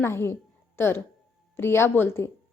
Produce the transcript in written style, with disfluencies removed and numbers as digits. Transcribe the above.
नाही तर. प्रिया बोलते.